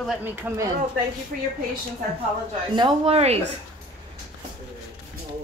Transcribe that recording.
Let me come in. Oh, thank you for your patience. I apologize. No worries.